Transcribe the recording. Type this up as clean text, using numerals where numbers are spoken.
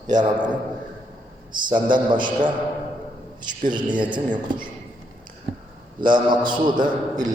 Ya Rabbi, senden başka hiçbir niyetim yoktur. La maksude.